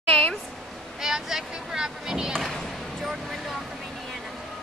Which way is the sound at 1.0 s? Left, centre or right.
Centre.